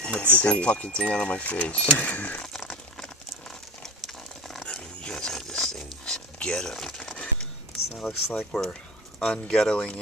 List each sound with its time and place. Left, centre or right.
0.0 s speech: left
3.8 s a sound: centre
8.0 s speech: centre
8.5 s speech: centre